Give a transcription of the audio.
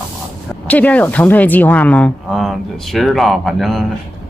这边有腾退计划吗？啊，这谁知道？反正。